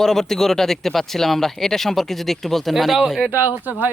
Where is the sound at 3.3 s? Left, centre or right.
Right.